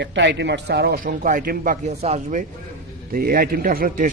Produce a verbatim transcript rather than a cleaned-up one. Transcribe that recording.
একটা আইটেম আসছে, আরো অসংখ্য আইটেম বাকি আছে, আসবে। তো এই আইটেমটা আসলে টেস্ট।